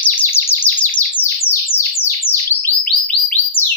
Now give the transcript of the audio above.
(no speech)